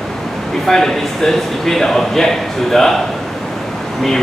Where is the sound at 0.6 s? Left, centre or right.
Centre.